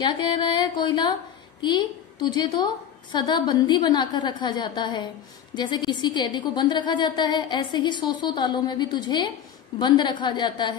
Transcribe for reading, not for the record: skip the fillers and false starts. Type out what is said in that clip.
क्या कह रहा है कोयला कि तुझे तो सदा बंदी बनाकर रखा जाता है, जैसे किसी कैदी को बंद रखा जाता है, ऐसे ही सौ सौ तालों में भी तुझे बंद रखा जाता है।